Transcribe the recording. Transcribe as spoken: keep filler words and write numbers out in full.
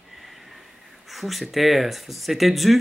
Fou, c'était, c'était dû.